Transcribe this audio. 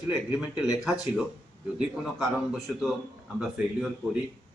এগ্রিমেন্টে লেখা ছিল, যদি কোনো কারণবশত আমরা ফেলিওর করি।